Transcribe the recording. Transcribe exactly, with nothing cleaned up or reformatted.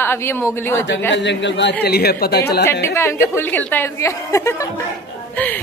अब ये मोगली हो चुका है। जंगल जंगल बात चली है, पता चला चड्डी पहन के फूल खिलता है इसके।